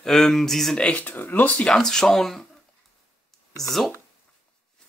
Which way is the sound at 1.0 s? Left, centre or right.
Left.